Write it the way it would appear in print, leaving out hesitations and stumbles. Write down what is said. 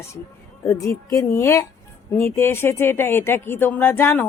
তো জিতকে নিতে এসেছে। এটা কি তোমরা জানো?